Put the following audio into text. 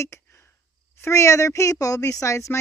Three other people besides my